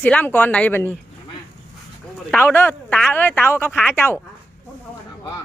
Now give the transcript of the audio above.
สิล่ำก่อนไหนบัดนี้ เตาเด้อตาเอ้ยเตากับขาเจ้า